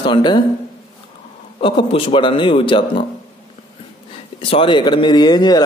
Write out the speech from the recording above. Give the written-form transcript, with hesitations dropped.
అంటే ఒక పుష్ బటన్ని యూజ్ చేస్తున్నాం. సారీ, ఇక్కడ మీరు ఏం చేయాలి?